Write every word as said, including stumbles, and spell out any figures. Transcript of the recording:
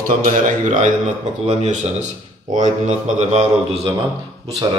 Ortamda herhangi bir aydınlatma kullanıyorsanız o aydınlatma da var olduğu zaman bu sarar.